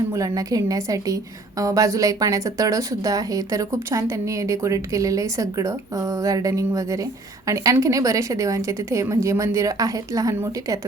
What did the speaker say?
मुलांना खेळण्यासाठी. बाजूला एक पाण्याचं तळंसुद्धा आहे. तर खूप छान त्यांनी डेकोरेट केलेलं आहे सगळं, गार्डनिंग वगैरे. आणि आणखीनही बऱ्याचशा देवांचे तिथे म्हणजे मंदिरं आहेत लहान मोठी, ते आता.